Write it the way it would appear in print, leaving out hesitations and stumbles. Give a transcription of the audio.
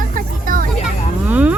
คนสิโต